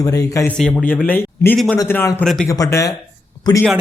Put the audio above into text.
இதுவரை கைது செய்ய முடியவில்லை. நீதிமன்றத்தினால் பிறப்பிக்கப்பட்ட பிடியாணை.